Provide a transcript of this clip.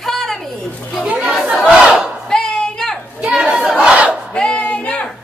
Economy. Give us a vote! Boehner! Give us a vote! Boehner!